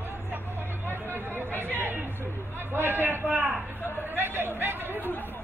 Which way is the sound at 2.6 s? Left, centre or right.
Right.